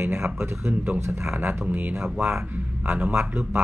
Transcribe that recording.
นะครับ ก็จะขึ้นตรงสถานะตรงนี้นะครับว่าอนุมัติหรือเปล่า